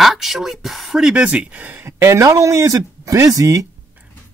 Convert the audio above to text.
Actually pretty busy. And not only is it busy,